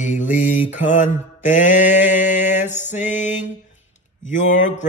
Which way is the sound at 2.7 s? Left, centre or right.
Left.